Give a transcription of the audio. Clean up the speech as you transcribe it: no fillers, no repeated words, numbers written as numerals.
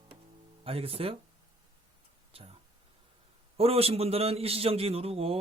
아시겠어요? 자, 어려우신 분들은 일시정지 누르고.